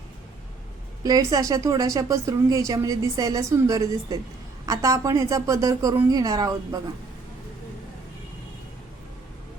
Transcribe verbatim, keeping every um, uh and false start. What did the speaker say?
Plates अशा थोड्याशा पसरून घ्यायच्या, म्हणजे दिसायला सुंदर दिसतात. आता आपण ह्याचा पदर करून घेणार आहोत बघा.